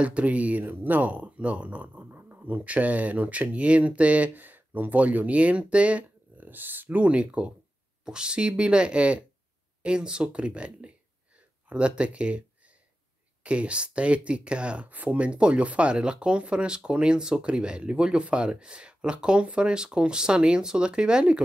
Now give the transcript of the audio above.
Altri no, no, no, no, no, no, non c'è niente, non voglio niente. L'unico possibile è Enzo Crivelli. Guardate che estetica. Voglio fare la conference con Enzo Crivelli, voglio fare la conference con San Enzo da Crivelli.